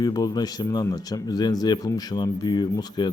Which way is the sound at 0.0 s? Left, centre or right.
Centre.